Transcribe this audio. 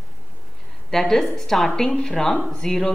That is starting from 0